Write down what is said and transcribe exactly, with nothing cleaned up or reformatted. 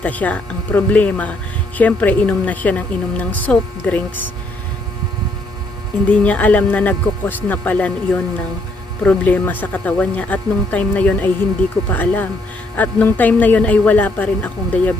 Siya. Ang problema, syempre inom na siya ng inom ng soft drinks. Hindi niya alam na nagko-cause na pala yon ng problema sa katawan niya at nung time na yon ay hindi ko pa alam. At nung time na yon ay wala pa rin akong diabetes.